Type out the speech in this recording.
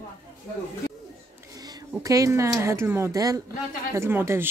وكاين هاد الموديل.